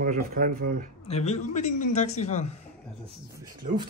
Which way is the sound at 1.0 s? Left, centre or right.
Centre.